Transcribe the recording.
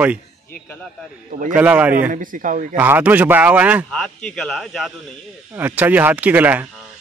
भाई ये कलाकारी है। तो भैया कलाकारी है। हमें भी सिखाओगे क्या? हाथ में छुपाया हुआ है। हाथ की कला है, जादू नहीं है। अच्छा जी, हाथ की कला है।